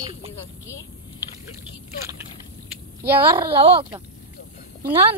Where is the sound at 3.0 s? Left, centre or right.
Centre.